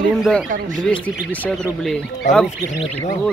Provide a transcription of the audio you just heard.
Линда 250 рублей. А русских нету, да?